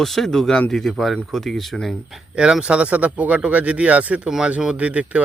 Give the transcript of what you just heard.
অবশ্যই 2 গ্রাম দিতে পারেন, ক্ষতি কিছু নেই। এরম সাদা সাদা পোকা টোকা যদি আসে তো মাঝে মধ্যেই দেখতে।